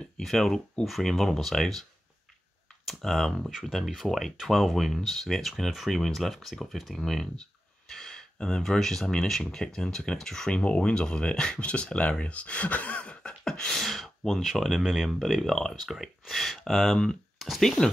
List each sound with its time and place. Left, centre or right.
0.2 s speech: centre
2.9 s speech: centre
10.5 s speech: left; by 17.9 s centre